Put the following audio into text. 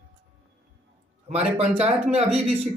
हमारे पंचायत में अभी भी।